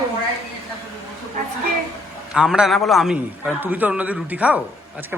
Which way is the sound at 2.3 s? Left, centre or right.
Centre.